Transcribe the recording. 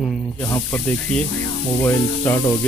यहाँ पर देखिए मोबाइल स्टार्ट हो गया।